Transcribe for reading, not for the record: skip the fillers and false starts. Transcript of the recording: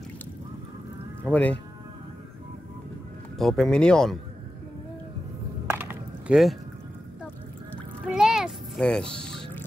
Apa nih? Topeng Minion. Oke. Please. Please.